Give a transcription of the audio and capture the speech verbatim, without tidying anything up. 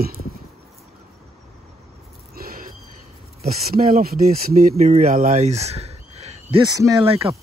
The smell of this made me realize this smell like a